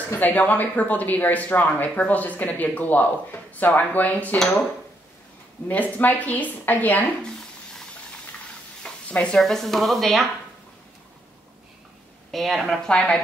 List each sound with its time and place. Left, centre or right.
0.1 s a man's voice: left
5.7 s a man's voice: left
9.1 s a woman's voice: centre
9.4 s speech: centre
12.3 s speech: centre
12.8 s a woman's voice: centre